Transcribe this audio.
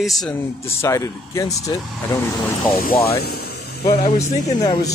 And decided against it. I don't even recall why. But I was thinking that I was